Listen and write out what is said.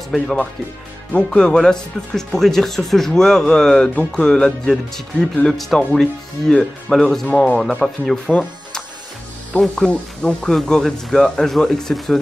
Ben, il va marquer. Donc voilà, c'est tout ce que je pourrais dire sur ce joueur. Donc là, il y a des petits clips, le petit enroulé qui malheureusement n'a pas fini au fond. Donc Goretzka, un joueur exceptionnel.